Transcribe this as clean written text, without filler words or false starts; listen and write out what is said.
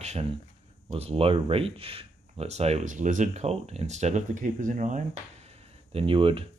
Action was low reach, let's say it was Lizard Cult instead of the Keepers in Iron, then you would